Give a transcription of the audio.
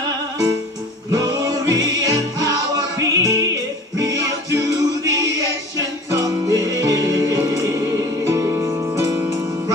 Glory and power be unto the Ancient of Days.